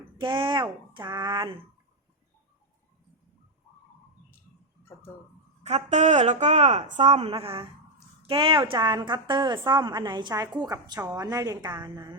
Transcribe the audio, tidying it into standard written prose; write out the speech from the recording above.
แก้ว จาน คัตเตอร์ คัตเตอร์แล้วก็ส้อมนะคะ แก้วจานคัตเตอร์ส้อมอันไหนใช้คู่กับช้อนให้เรียงการนั้น